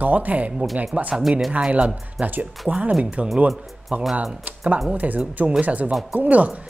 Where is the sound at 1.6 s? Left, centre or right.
Right.